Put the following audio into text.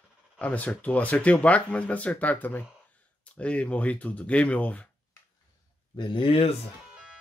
Ah, me acertou. Acertei o barco, mas me acertaram também. Aí, morri tudo. Game over. Beleza.